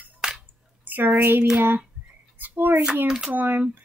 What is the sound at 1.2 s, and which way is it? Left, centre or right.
Speech, right.